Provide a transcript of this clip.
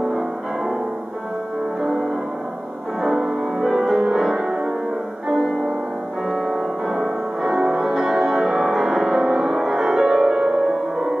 (no speech)